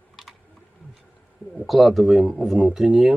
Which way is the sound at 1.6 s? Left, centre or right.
Centre.